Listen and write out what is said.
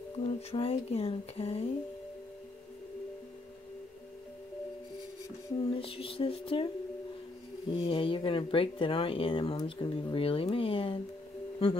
I'm gonna try again, okay? You miss your sister? Yeah, you're gonna break that, aren't you? And then Mom's gonna be really mad.